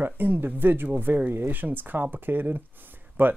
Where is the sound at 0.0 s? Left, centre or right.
Right.